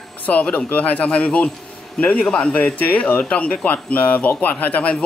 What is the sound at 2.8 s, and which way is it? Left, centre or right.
Speech, left.